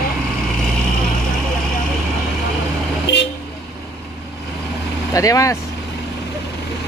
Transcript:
Tadi Mas.